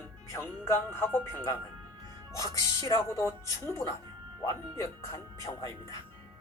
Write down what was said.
평강하고 평강한, 확실하고도 충분하며 완벽한 평화입니다.